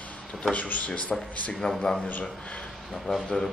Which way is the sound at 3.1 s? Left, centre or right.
Centre.